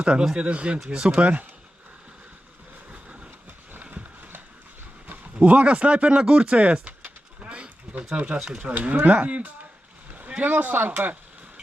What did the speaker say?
Ten. Jeden zdjęty jest. Super. Uwaga, snajper na górce jest. To cały czas się czai, nie? Gdzie masz szarpę?